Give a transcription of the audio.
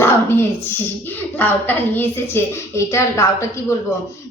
লাউ নিয়েছি, লাউটা নিয়ে এসেছে। এইটা লাউটা কি বলবো,